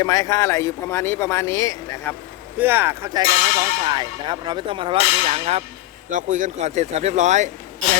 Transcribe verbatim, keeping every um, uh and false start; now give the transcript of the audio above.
ไหมค่าอะไรอยู่ประมาณนี้ประมาณนี้นะครับ เพื่อเข้าใจกันทั้งสองฝ่ายนะครับ เราไม่ต้องมาทะเลาะกันทีหลังครับ เราคุยกันก่อนเสร็จสรรพเรียบร้อยเข้าใจ.